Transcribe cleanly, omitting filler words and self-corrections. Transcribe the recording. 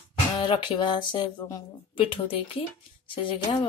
ରଖିବା। ସେ ପିଠଉ ଦେଇକି ସେ ଜାଗା।